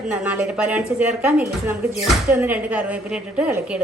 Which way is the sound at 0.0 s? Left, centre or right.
Centre.